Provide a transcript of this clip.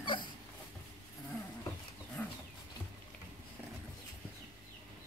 (no speech)